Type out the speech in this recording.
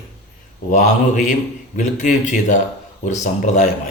വാങ്ങുകയും വിൽക്കുകയും ചെയ്ത ഒരു സമ്പ്രദായമായിരുന്നു.